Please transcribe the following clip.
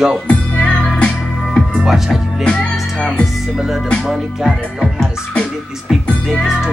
Go. Watch how you live it. This time is similar to money. Gotta know how to spend it. These people think it's too.